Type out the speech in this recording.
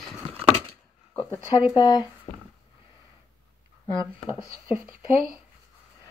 Got the teddy bear. That's 50p.